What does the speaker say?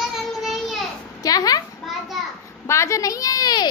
रंग नहीं है। क्या है? बाजा। बाजा नहीं है ये।